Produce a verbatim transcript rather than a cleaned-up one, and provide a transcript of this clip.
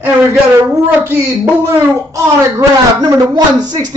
And we've got a rookie blue autograph, number to one sixty.